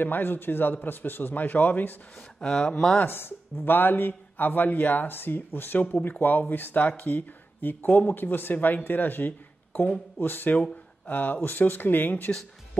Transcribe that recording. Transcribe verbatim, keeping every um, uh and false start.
É mais utilizado para as pessoas mais jovens, uh, mas vale avaliar se o seu público-alvo está aqui e como que você vai interagir com o seu, uh, os seus clientes.